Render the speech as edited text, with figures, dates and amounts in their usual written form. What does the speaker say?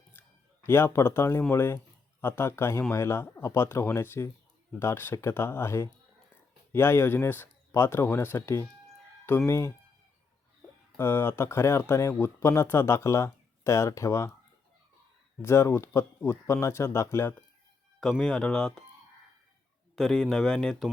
या पडताळणीमुळे आता काही महिला अपात्र होण्याची दाट शक्यता आहे. या योजनेस पात्र होण्यासाठी तुम्ही आता खऱ्या अर्थाने उत्पन्नाचा दाखला तयार ठेवा. जर उत्पन्नाच्या दाखल्यात कमी आढळलात तरी नव्याने.